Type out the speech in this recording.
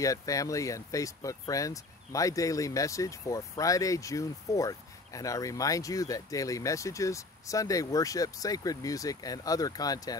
Family and Facebook friends, my daily message for Friday, June 4th. And I remind you that daily messages, Sunday worship, sacred music, and other content